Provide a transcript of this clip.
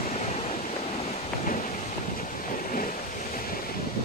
(no speech)